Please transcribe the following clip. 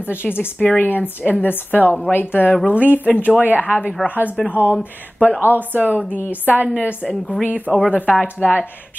That she's experienced in this film, right? The relief and joy at having her husband home, but also the sadness and grief over the fact that